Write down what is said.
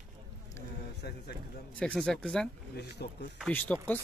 88'den 88'dan 509 509.